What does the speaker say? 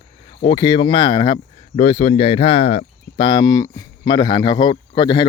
โอเคมากๆนะครับ โดยส่วนใหญ่ถ้าตามมาตรฐานเขาเขาก็จะให้